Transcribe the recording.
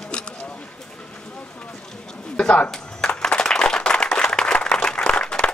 Sacad.